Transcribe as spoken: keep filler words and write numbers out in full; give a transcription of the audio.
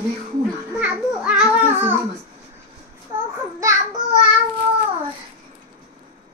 बाबू आओ, बाबू आओ।